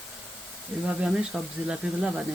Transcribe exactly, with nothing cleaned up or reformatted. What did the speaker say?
এভাবে আমি সব জিলাপিগুলো বানিয়ে।